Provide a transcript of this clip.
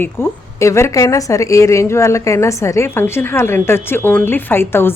మీకు ఎవరికైనా సరే, ఏ రేంజ్ వాళ్ళకైనా సరే function hall rent వచ్చి ఓన్లీ 5,000.